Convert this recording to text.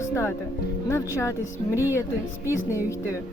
Стати, навчатись, мріяти, з піснею йти.